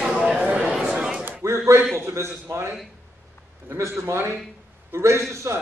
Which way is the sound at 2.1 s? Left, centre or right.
Right.